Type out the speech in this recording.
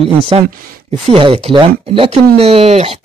الإنسان فيها كلام، لكن.